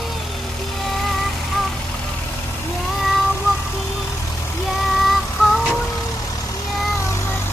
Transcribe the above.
Ya Haq, Ya Waki, Ya Qawi, Ya.